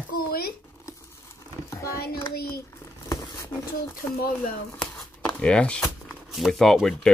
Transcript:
School. Finally, until tomorrow. Yes, we thought we'd do.